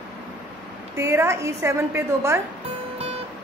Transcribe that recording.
13 E7 पे दो बार।